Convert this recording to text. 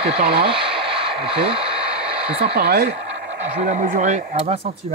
Qui est par là. Ok. Je vais faire pareil. Je vais la mesurer à 20 cm.